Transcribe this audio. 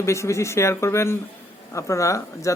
বেশি বেশি শেয়ার করবেন আপনারা।